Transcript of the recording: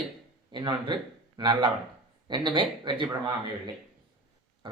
இன்னொன்று நல்லவன். ரெண்டுமே வெற்றி படமாக அமையவில்லை.